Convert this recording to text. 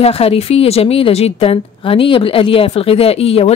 خريفية جميلة جدا، غنية بالألياف الغذائية.